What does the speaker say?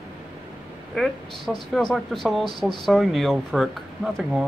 It just feels like just a little sewing needle prick. Nothing more.